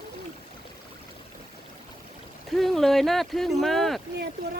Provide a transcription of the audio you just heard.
ทึ่งเลยน่าทึ่งมาก เนี่ยตัว